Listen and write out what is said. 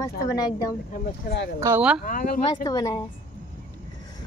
मस्त बना एकदम। का हुआ? मस्त बना है।